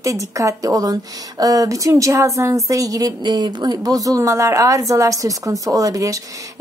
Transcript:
Dikkatli olun. Bütün cihazlarınızla ilgili bozulmalar, arızalar söz konusu olabilir.